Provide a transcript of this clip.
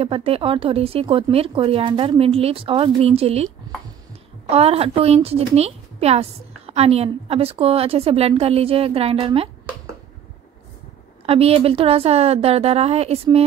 पत्ते और थोड़ी सी कोतमीर, coriander, mint leaves और ग्रीन चिली और 2 इंच जितनी प्याज, अनियन। अब इसको अच्छे से ब्लेंड कर लीजिए ग्राइंडर में। अब ये बिल थोड़ा सा दरदरा है, इसमें।